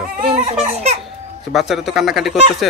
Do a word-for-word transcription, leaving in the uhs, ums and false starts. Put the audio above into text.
প্রেম করে বিয়ে। তো বাচ্চারা তো কান্নাকাটি করতেছে।